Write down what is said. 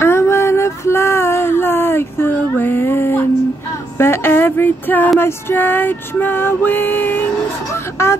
I wanna fly like the wind, but every time I stretch my wings, I